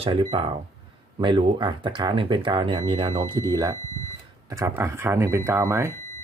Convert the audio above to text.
ใช่หรือเปล่า ไม่รู้อ่ะแต่ขาหนึ่งเป็นกาวเนี่ยมีแนวโน้มที่ดีแล้ว นะครับอ่ะขาหนึ่งเป็นกาวไหม